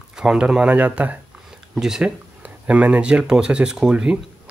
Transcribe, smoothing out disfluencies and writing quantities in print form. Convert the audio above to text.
Founder माना जाता है, जिसे managerial process school भी।